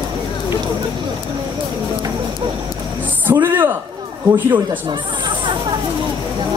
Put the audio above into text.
それではご披露いたします。